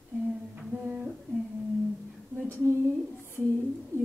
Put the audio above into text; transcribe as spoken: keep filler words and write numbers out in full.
Uh, well, uh, let me see.